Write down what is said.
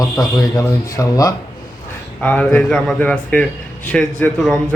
ভর্তা হয়ে গেল ইনশাল্লাহ। আর এই যে আমাদের আজকে শেষ যেহেতু রমজান।